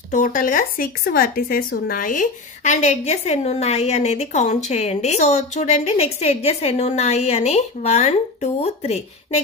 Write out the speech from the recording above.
టోటల్గా 6 వర్టిసెస్ ఉన్నాయి. And edges ఎన్ని ఉన్నాయి అనేది కౌంట్ చేయండి. సో చూడండి నెక్స్ట్ ఎడ్జెస్ ఎన్ని ఉన్నాయి అని 1 2 3.